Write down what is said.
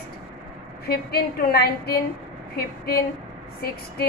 15 to 19, 15, 16.